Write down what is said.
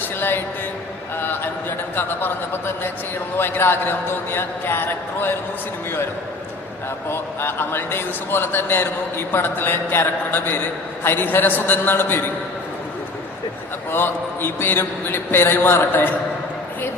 ഇനിഷ്യലായിട്ട് അരുൺ ചേട്ടൻ കഥ പറഞ്ഞപ്പോൾ തന്നെ ചെയ്യണമെന്ന് ഭയങ്കര ആഗ്രഹം തോന്നിയ ക്യാരക്ടറുമായിരുന്നു, സിനിമയുമായിരുന്നു. അപ്പോൾ അമൽ ഡേവിസ് പോലെ തന്നെയായിരുന്നു ഈ പടത്തിലെ ക്യാരക്ടറുടെ പേര്. ഹരിഹരസുധൻ എന്നാണ് പേര്. അപ്പോ ഈ പേര് വിളിപ്പേരായി മാറട്ടെ.